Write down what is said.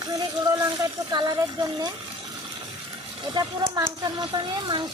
কাশ্মীরি গুঁড়ো লঙ্কা একটু কালারের জন্যে। এটা পুরো মাংসের মতনই মাংস।